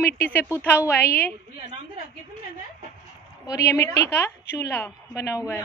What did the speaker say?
मिट्टी से पुथा हुआ है ये, और ये मिट्टी का चूल्हा बना हुआ है।